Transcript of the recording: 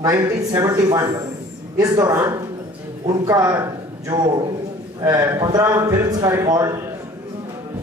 1971 इस दौरान उनका जो 15 फिल्म्स का रिकॉर्ड।